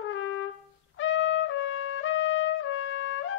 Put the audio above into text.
(no speech)